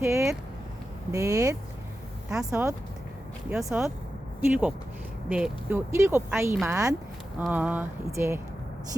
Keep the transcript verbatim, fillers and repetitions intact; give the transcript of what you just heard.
셋, 넷, 다섯, 여섯, 일곱. 네, 요 일곱 아이만 어 이제.